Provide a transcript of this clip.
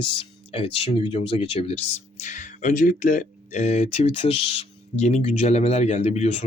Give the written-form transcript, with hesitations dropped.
Evet, şimdi videomuza geçebiliriz. Öncelikle Twitter yeni güncellemeler geldi biliyorsunuz.